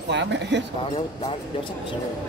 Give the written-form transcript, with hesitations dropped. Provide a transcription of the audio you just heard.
Khóa mẹ hết. Đéo sắp.